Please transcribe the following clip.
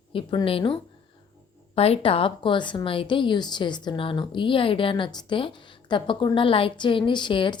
ఇప్పుడు నేను పై టాప్ కోసం అయితే యూస్ చేస్తున్నాను. ఈ ఐడియా నచ్చితే తప్పకుండా లైక్ చేయండి, షేర్.